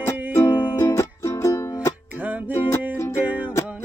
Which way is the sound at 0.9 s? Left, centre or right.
Left.